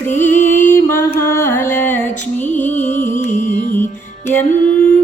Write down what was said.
Shri Mahalakshmi.